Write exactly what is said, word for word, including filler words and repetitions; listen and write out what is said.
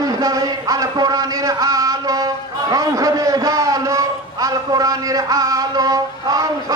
ইসলামী। আল কোরআনের আলো। সংসদে জালো। আল কোরআনের আলো। সংসদ।